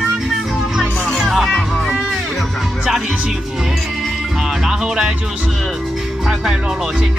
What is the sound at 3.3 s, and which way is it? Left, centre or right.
Speech, centre.